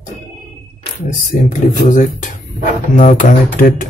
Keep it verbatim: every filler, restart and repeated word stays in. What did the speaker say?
Simply project now connected.